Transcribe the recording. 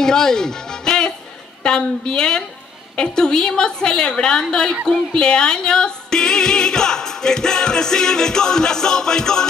También estuvimos celebrando el cumpleaños. Que te recibe con la sopa y con